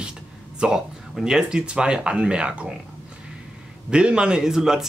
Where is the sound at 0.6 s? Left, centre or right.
Centre.